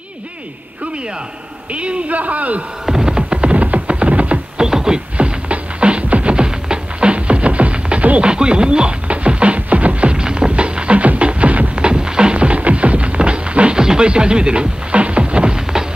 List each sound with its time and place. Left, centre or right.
1.7 s a man's voice: right
2.9 s music: centre; by 4.4 s right
4.6 s music: centre
5.1 s music: right
6.3 s music: right
10.1 s music: right
11.7 s music: right